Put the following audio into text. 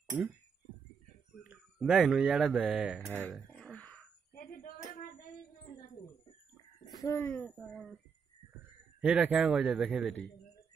ଦେଖ ନୁ, ଇଆଡ଼େ ଦେ, ହେ। ଶୁନ୍। ହେଇଟା କେଁ କହୁଛେ, ଦେଖେଇ ଦେ ଟିକେ।